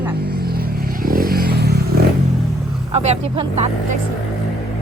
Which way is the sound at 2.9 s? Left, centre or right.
Centre.